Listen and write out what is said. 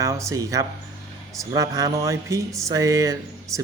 94 ครับสำหรับฮานอยพิเศษ